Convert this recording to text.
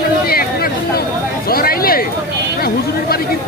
একজনের জন্য জ্বর আইলে হুজুরের বাড়ি কিন্তু।